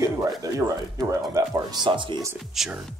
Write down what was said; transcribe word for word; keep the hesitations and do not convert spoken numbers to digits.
You're right there. You're right. You're right on that part. Sasuke is a jerk.